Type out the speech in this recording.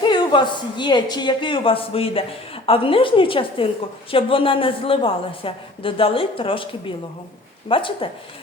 Який у вас є, чи який у вас вийде. А в нижню частинку, щоб вона не зливалася, додали трошки білого. Бачите?